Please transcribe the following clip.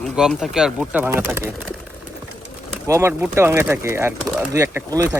গম থাকে আর ভুট্টা ভাঙা থাকে, গম আর ভুট্টা ভাঙা থাকে, আর দুই একটা কলই থাকে।